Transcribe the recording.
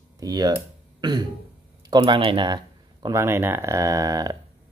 Thì con vang này là.